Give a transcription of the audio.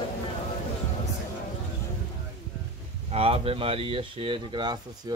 Ave Maria, cheia de graça, o Senhor.